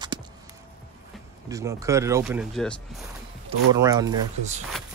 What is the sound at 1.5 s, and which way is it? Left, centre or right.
Speech, centre.